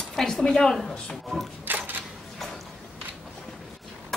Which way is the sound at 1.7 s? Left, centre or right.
Right.